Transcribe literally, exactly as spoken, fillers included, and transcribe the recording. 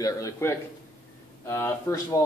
That really quick. Uh, first of all,